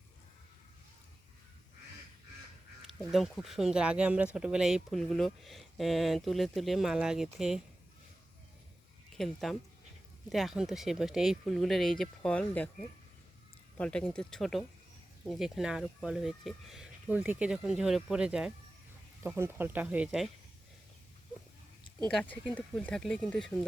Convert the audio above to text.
একদম খুব সুন্দর। আগে আমরা ছোটোবেলায় এই ফুলগুলো তুলে তুলে মালা গেঁথে খেলতাম, কিন্তু এখন তো সে বয়স নেই। এই ফুলগুলোর এই যে ফল দেখো, ফলটা কিন্তু ছোট, যেখানে আরও ফল হয়েছে। ফুল থেকে যখন ঝরে পড়ে যায় তখন ফলটা হয়ে যায়। গাছে কিন্তু ফুল থাকলে কিন্তু সুন্দর।